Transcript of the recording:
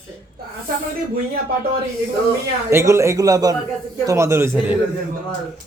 আচ্ছা, আপনাদের ভুইয়া, পাটোয়ারি, এগুলো মিয়া। এগুলো আবার তোমাদের ওই সাইডে। তোমার।